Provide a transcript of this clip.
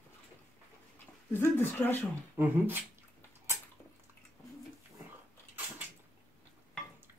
Is it distraction? Mm-hmm.